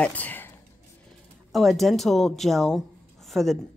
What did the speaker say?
Oh, a dental gel for the